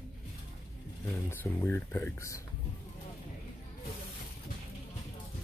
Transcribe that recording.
And some weird pegs.